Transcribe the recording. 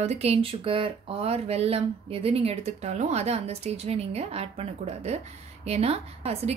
Can sugar R வெல்லம் எது நீங்கள் எடுத்துக்கிட்டாலும் அதை அந்த ஸ்டேஜில் நீங்கள் ஆட் பண்ணக்கூடாது. ஏன்னா அசிடிக்.